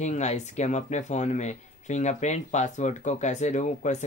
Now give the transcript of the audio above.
Guys कि हम अपने फ़ोन में फिंगरप्रिंट पासवर्ड को कैसे रिमूव कर सकते।